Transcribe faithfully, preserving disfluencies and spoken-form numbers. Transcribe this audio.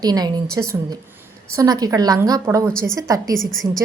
Nine inches ఉంది. So నాకు ఇక్కడ లంగా పొడవు వచ్చేసి thirty six inches.